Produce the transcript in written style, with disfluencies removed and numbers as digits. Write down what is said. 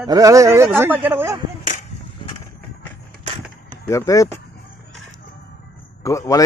Are, are, are, Tapad ka na, kuya. Yap, tip. Walay.